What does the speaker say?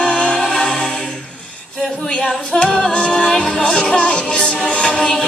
והוא יבוא עליי כל קיץ.